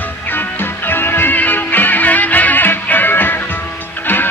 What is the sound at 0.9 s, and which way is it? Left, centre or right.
Music, left.